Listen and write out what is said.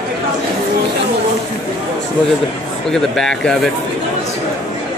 Look at the back of it.